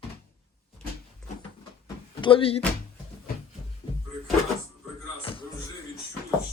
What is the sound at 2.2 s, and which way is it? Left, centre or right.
Speech, centre.